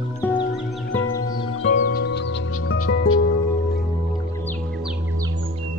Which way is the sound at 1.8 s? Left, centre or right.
Left.